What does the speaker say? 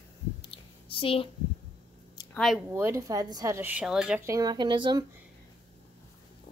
See, I would if I just had a shell ejecting mechanism.